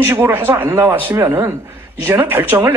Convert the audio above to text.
식으로 해서 안 나왔으면은 이제는 결정을.